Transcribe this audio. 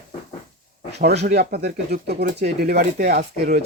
সরাসরি আপনাদেরকে যুক্ত করেছি এই ডেলিভারিতে। আজকে রয়েছে।